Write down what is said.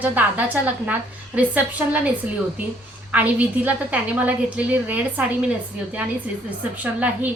माझ्या दादाच्या लग्नात रिसेप्शनला नेसली होती आणि विधीला तर त्याने मला घेतलेली रेड साडी मी नेसली होती आणि रिसेप्शनलाही.